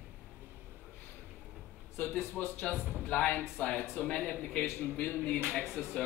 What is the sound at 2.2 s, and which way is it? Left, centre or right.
Speech, left.